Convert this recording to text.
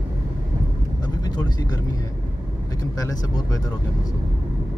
अभी भी थोड़ी सी गर्मी है, लेकिन पहले से बहुत बेहतर हो गया मौसम।